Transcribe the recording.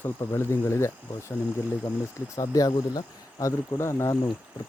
ಸ್ವಲ್ಪ ಬೆಳದಿಂಗಳಿದೆ, ಬಹುಶಃ ನಿಮಗಿಲ್ಲಿ ಗಮನಿಸ್ಲಿಕ್ಕೆ ಸಾಧ್ಯ ಆಗೋದಿಲ್ಲ. ಆದರೂ ಕೂಡ ನಾನು.